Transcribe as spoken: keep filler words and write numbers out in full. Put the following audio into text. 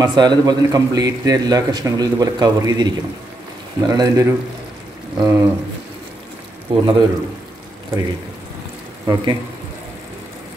മസാല ഇതുപോലെ തന്നെ കംപ്ലീറ്റ് എല്ലാ കഷ്ണങ്ങളും ഇതുപോലെ കവർ ചെയ്തിരിക്കണം, എന്നാലാണ് അതിന്റെ ഒരു പൂർണ്ണത വരുള്ളൂ കറികൾക്ക്. ഓക്കെ.